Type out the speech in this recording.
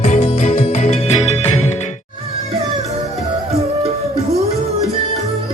(no speech)